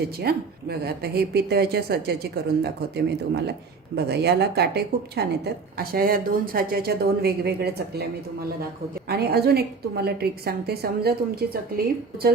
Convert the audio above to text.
हां, बघा आता हे पितळाच्या साच्याची करून दाखवते मी तुम्हाला. बघा, याला काटे खूप छान येतात. अशा या दोन साच्याच्या दोन वेगवेगळ्या चकल्या मी तुम्हाला दाखवते. आणि अजून एक तुम्हाला ट्रिक सांगते. समजा तुमची चकली उचल.